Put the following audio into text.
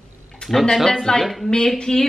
And then there's like methi.